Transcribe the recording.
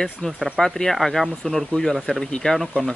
Es nuestra patria, hagamos un orgullo al ser mexicano con